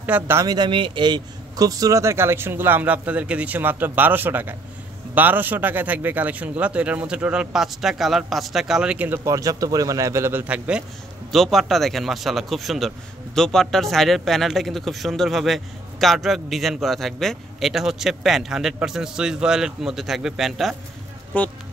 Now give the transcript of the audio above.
দামি দামি এই খুবসুরতের কালেকশনগুলো আমরা আপনাদেরকে দিচ্ছি মাত্র 1200 টাকায়। 1200 টাকায় থাকবে কালেকশনগুলো। তো এটার মধ্যে টোটাল 5টা কালার, 5টা কালারই কিন্তু পর্যাপ্ত পরিমাণে অ্যাভেলেবেল থাকবে। দোপাট্টা দেখেন মাশাআল্লাহ খুব সুন্দর। দোপাট্টার সাইডের প্যানেলটা কিন্তু খুব সুন্দরভাবে কাটওয়ার্ক ডিজাইন করা থাকবে। এটা হচ্ছে প্যান্ট, 100% সুইস ভয়েলের মধ্যে থাকবে প্যান্টটা।